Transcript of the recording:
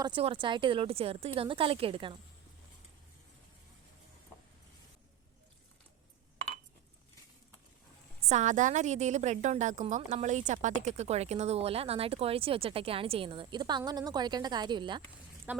കുറച്ച് കുറച്ചായിട്ട് ഇതിലോട്ട് ചേർത്ത് ഇതൊന്ന് കലക്കിയെടുക്കണം. സാധാരണ രീതിയിൽ ബ്രെഡ് ഉണ്ടാക്കുമ്പം നമ്മൾ ഈ ചപ്പാത്തിക്കൊക്കെ കുഴയ്ക്കുന്നത് പോലെ നന്നായിട്ട് കുഴച്ച് വെച്ചിട്ടൊക്കെയാണ് ചെയ്യുന്നത്. ഇതിപ്പോൾ അങ്ങനെയൊന്നും കുഴക്കേണ്ട കാര്യമില്ല. നമ്മൾ